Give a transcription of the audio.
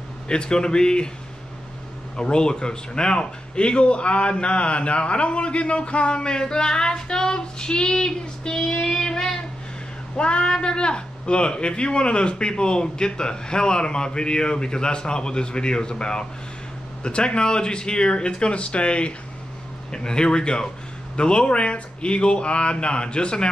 It's going to be a roller coaster. Now, EagleEye 9. Now, I don't want to get no comments. LiveScope's cheating, Steven. Why, blah, blah. Look, if you're one of those people, get the hell out of my video, because that's not what this video is about. The technology's here. It's going to stay. And here we go. The Lowrance EagleEye 9 just announced.